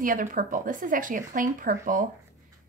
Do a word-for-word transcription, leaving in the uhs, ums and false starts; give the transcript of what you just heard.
The other purple. This is actually a plain purple.